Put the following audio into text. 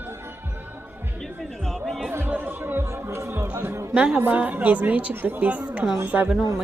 Merhaba, gezmeye çıktık biz. Kanalımıza abone olmayı,